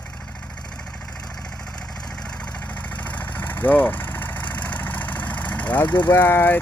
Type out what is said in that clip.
જો રાજુભાઈ.